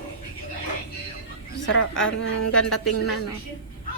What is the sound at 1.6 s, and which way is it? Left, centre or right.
A woman's voice, left.